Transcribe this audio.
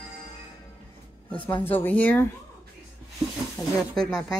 This one's over here. I just put my